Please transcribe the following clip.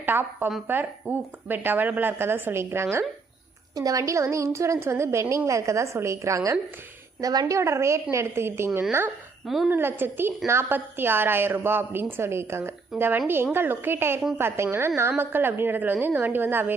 Top bumper, ஊக் bed அவைலபிளாக இருக்கதா சொல்லியிருக்கிறாங்க. இந்த வண்டியில் வந்து இன்சூரன்ஸ் வந்து பெண்டிங்கில் இருக்கதா சொல்லியிருக்கிறாங்க. இந்த வண்டியோட ரேட்னு எடுத்துக்கிட்டிங்கன்னா 3,46,000 ரூபாய் அப்படின்னு சொல்லியிருக்காங்க. இந்த வண்டி எங்கே லொக்கேட் ஆயிருக்குன்னு பார்த்தீங்கன்னா நாமக்கல் அப்படின்ற இடத்துல வந்து இந்த வண்டி வந்து.